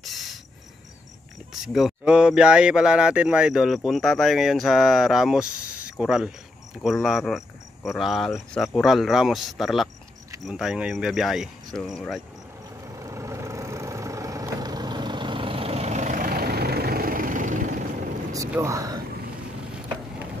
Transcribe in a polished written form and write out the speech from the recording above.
Let's go. So biyahe pala natin mga idol. Punta tayo ngayon sa Ramos Coral. Coral sa Coral Ramos Tarlac. Doon tayo ngayon biyahe. So right. Let's go.